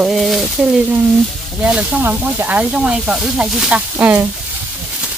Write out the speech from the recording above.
Thế li. Bây giờ là xong mà mua cho ai trong này có ướt lại gì ta. Ờ.